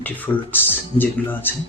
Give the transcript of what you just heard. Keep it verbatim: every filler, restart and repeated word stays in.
Defaults যেগুলো আছে।